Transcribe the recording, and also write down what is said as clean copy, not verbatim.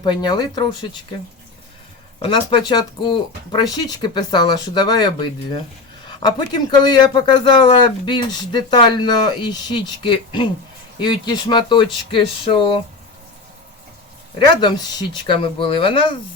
Пойняли трошечки. Вона спочатку про щічки писала, що давай обидві. А потім, коли я показала більш детально і щічки, і ті шматочки, що рядом з щічками були, вона.